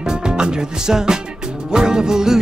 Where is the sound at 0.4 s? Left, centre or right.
Centre.